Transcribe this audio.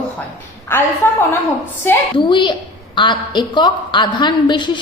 হয়। আলফা কণা হচ্ছে 2 একক আধান বিশিষ্ট।